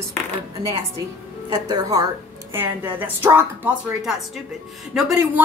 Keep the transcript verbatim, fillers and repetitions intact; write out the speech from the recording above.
Are nasty at their heart, and uh, that strong, compulsory, tight, stupid. Nobody wants.